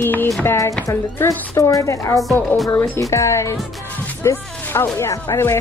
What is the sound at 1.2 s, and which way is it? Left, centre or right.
A woman's voice, left.